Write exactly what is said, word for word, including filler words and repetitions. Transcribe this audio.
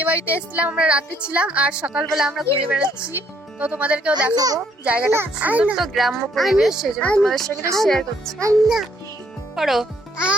বাড়িতে এসেছিলাম আমরা, রাতে ছিলাম আর সকালবেলা আমরা ঘুরে বেড়াচ্ছি। তো তোমাদেরকেও দেখাবো জায়গাটা খুব সুন্দর, তো গ্রাম্য পরিবেশ, সেই জন্য তোমাদের সঙ্গে শেয়ার করছি। করো।